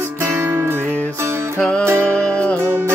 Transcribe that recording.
Rescue is coming.